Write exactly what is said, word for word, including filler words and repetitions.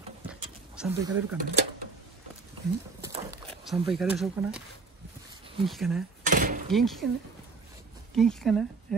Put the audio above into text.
お散歩行かれるかな？ん？お散歩行かれそうかな？元気かな？元気かな？元気かな？え？